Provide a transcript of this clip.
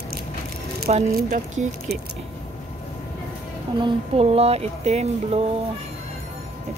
Panda Kiki. Anong pula, itim, blue.